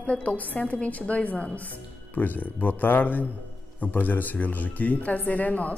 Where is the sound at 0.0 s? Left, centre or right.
Left.